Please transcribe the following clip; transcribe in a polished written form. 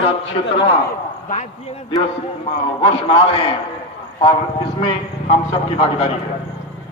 76वां दिवस वर्ष मना रहे हैं और इसमें हम सबकी भागीदारी है।